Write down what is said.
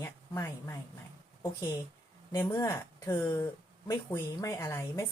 ไม่ไม่ไม่โอเค ในเมื่อเธอไม่คุยไม่อะไรไม่